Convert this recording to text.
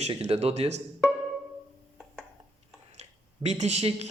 Şekilde do diyez. Bitişik.